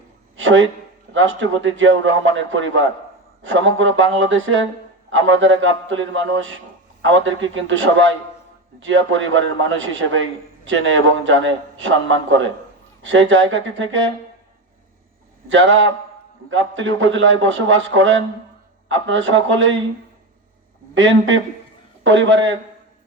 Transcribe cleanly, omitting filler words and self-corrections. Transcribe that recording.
শহীদ রাষ্ট্রপতি জিয়াউর রহমানের পরিবার। সমগ্র বাংলাদেশের আমরা যারা গাবতলীর মানুষ, আমাদেরকে কিন্তু সবাই জিয়া পরিবারের মানুষ হিসেবেই চেনে এবং জানে, সম্মান করে। সেই জায়গাটি থেকে যারা গাবতলী উপজেলায় বসবাস করেন, আপনারা সকলেই বিএনপি পরিবারের।